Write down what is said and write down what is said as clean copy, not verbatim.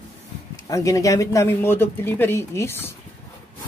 Ang ginagamit namin mode of delivery is